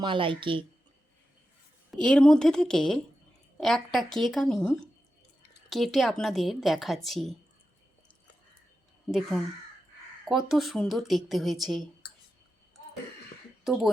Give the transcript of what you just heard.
মালাই cake. এর মধ্যে থেকে একটা কেক আমি কেটে আপনাদের দেখাচ্ছি। দেখুন কত সুন্দর দেখতে হয়েছে। তো।